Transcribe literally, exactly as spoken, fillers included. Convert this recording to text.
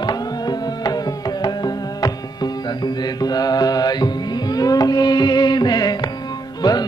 ತಂದೆ ತಾಯಿಯು ನೀನೆ.